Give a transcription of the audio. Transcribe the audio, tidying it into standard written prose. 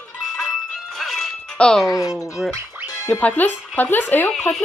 Oh, you're pipeless? Pipeless? Are you pipeless?